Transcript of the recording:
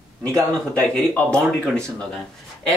निकाल्न खोज्दाखेरि अब boundary condition लगाएँ।